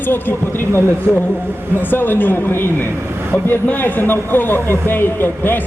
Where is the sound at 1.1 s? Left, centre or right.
Right.